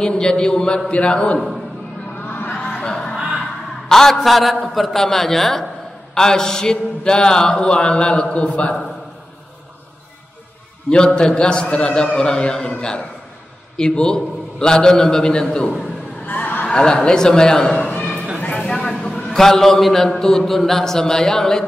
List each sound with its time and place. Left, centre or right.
0.0 s a man's voice: centre
0.8 s mantra: left
2.1 s a sound: left
2.5 s chuckle: centre
3.9 s a man's voice: centre
6.1 s mantra: centre
11.1 s a man's voice: centre
16.3 s a sound: left
16.6 s a man's voice: centre
18.6 s a sound: centre
19.3 s a man's voice: centre